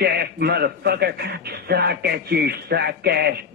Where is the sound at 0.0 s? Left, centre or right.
Right.